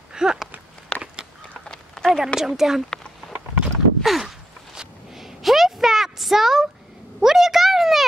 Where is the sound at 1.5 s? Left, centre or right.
Centre.